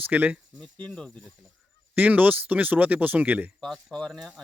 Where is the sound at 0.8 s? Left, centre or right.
Centre.